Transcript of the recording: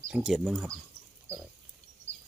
สังเกตเบิ่งครับ